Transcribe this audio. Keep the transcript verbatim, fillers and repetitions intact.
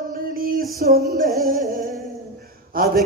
நீ சொன்ன அதை.